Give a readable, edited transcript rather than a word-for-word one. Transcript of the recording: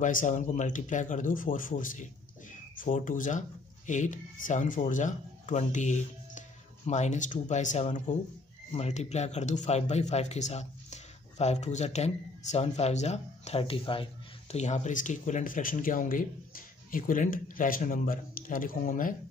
By 7 को multiply कर दो 4 4 से, 4 2 ज़ा 8, 7 4 ज़ा 28, माइनस 2 बाई 7 को मल्टीप्लाई कर दो 5 बाई 5 के साथ, 5 2 ज़ा 10, 7 5 ज़ा 35। तो यहाँ पर इसके इक्विवेलेंट फ्रैक्शन क्या होंगे, equivalent rational number. तो यहाँ लिखूँगा मैं।